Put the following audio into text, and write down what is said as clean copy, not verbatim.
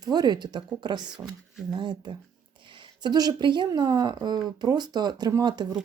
Створюють таку красу, знаєте. Це дуже приємно просто тримати в руках.